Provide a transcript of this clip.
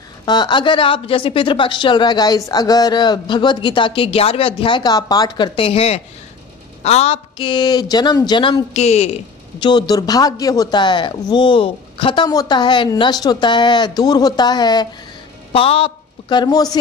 अगर आप जैसे पितृपक्ष चल रहा है गाइस, अगर भगवत गीता के 11वें अध्याय का आप पाठ करते हैं, आपके जन्म जन्म के जो दुर्भाग्य होता है वो खत्म होता है, नष्ट होता है, दूर होता है, पाप कर्मों से।